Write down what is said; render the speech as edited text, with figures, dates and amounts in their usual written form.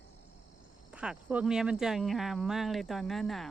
ผักพวกนี้มันจะงามมากเลยตอนหน้าหนาว